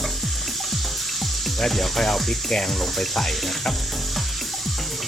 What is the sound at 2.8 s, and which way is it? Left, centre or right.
Speech, centre.